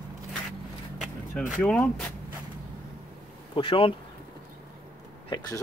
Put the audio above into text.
Turn the fuel on, push on, hex is